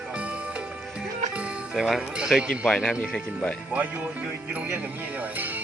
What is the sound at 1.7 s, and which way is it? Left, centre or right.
Speech, centre.